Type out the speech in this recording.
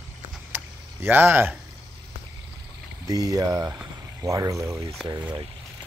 Yeah, the water lilies are like